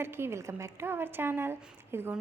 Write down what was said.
అందరికీ welcome back to our channel. ఇదిగోండి.